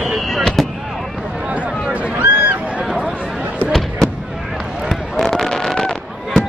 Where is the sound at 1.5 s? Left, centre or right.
Right.